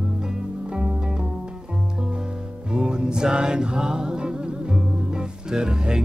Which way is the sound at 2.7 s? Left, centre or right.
Centre.